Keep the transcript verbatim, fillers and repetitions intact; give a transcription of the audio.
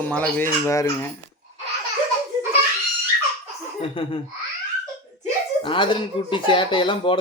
மழை பெய்யுது பாருங்க. ஆதரன் குட்டி சேட்டையெல்லாம் போட.